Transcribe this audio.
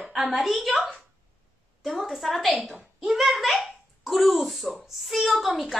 Amarillo, tengo que estar atento. Y verde, cruzo. Sigo con mi camino.